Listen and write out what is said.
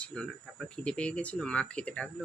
ছিল না। তারপর খিদে পেয়ে গেছিলো, মা খেতে ডাকলো।